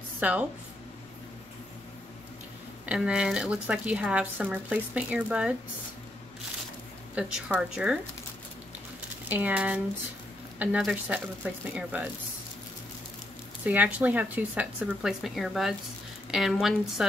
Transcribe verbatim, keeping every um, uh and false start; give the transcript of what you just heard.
Itself. And then it looks like you have some replacement earbuds, the charger, and another set of replacement earbuds. So you actually have two sets of replacement earbuds, and one set.